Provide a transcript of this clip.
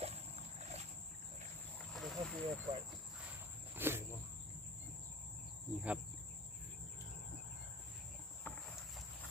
นี่ครับ